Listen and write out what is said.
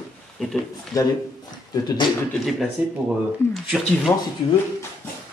Et de te déplacer pour furtivement, si tu veux.